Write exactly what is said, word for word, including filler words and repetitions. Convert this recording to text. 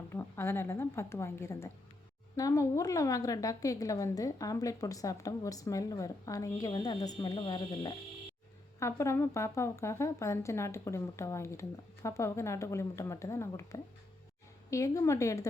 சாப்பிடுவோம். அதனால தான் பத்து வாங்கியிருந்தேன். நாம் ஊரில் வாங்குகிற டக் எக்கில் வந்து ஆம்லேட் போட்டு சாப்பிட்டோம் ஒரு ஸ்மெல் வரும். ஆனால் இங்கே வந்து அந்த ஸ்மெல்லு வரதில்லை. அப்புறமா பாப்பாவுக்காக பதினஞ்சு நாட்டுக்கோழி முட்டை வாங்கியிருந்தோம். பாப்பாவுக்கு நாட்டுக்கோழி முட்டை மட்டும்தான் நான் கொடுப்பேன். எக்கு மட்டும் எடுத்து.